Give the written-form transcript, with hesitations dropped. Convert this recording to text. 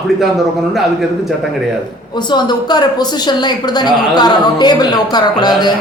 அப்படித்தான் திறக்கணும்னு அதுக்கு எதுக்கும் சட்டம் கிடையாது. ஸோ அந்த உட்கார பொசிஷன்லாம் இப்படி தான் நீங்க உட்காரணும், டேபிள்ல உட்காரக்கூடாது.